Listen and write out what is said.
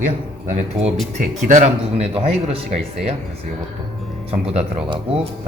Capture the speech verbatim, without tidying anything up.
그 다음에 도어 밑에 기다란 부분에도 하이 글로시가 있어요. 그래서 이것도 전부 다 들어가고.